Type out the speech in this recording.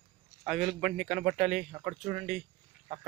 ఆ ఎలుగుబంటిని కనబట్టాలి. అక్కడ చూడండి.